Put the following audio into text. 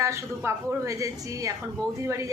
শুধু পাঁপড় ভেজেছি। এখন বৌদির বাড়ি।